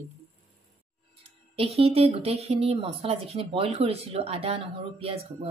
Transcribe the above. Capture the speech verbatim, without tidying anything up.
এইখিনিতে গোটেইখিনি মছলা যিখিনি বইল কৰিছিলোঁ, আদা, নহৰু, পিঁয়াজ।